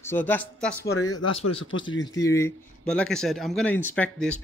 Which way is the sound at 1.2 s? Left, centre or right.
Left.